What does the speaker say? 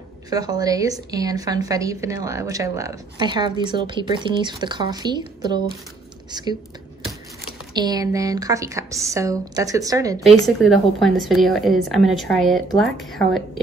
For the holidays, and Funfetti vanilla, which I love. I have these little paper thingies for the coffee, little scoop, and then coffee cups. So let's get started. Basically, the whole point of this video is I'm gonna try it black, how it